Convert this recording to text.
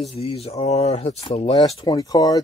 That's the last 20 cards.